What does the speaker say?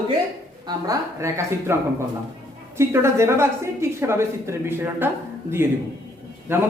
আমরা রেখাচিত্র অঙ্কন করলাম। চিত্রটা যেভাবে আঁকছি ঠিক সেভাবে চিত্রের বিশ্লেষণটা দিয়ে দিব। যেমন।